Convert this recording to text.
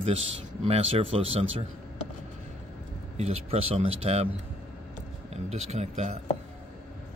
This mass airflow sensor, you just press on this tab and disconnect that.